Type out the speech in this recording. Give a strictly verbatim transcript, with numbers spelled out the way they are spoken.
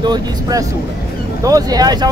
Dois de espessura. doze reais a